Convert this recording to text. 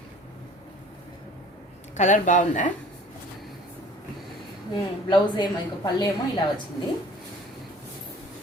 Colour బాగుందా? Blouse ఏమో, ఇంకా పళ్ళు ఏమో ఇలా వచ్చింది.